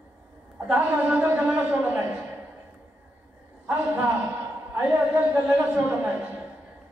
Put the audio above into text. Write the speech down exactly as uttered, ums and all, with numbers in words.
Hadda halkaasaa dalka laga soo dhaqaajiyey, halkaa ayaa dalka laga soo dhaqaajiyey.